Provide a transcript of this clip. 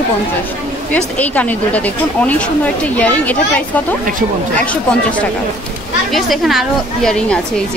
50। Viewers, এই কানের দুলটা দেখুন, অনেক সুন্দর একটা ইয়ারিং। এটার প্রাইস কত? 150। 150 টাকা। ভিউয়ার্স, এখানে আরো ইয়ারিং আছে, এই যে।